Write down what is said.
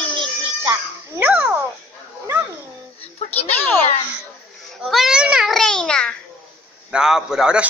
Significa no, no. ¿Por qué pelean? Por una reina. No, pero ahora.